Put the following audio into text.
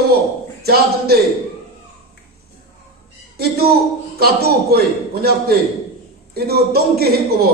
Hobo, ja time te. Etu katu koi, Konyak te. Etu donkey hi kobo,